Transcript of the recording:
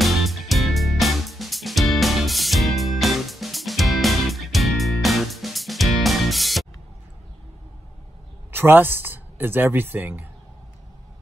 Trust is everything.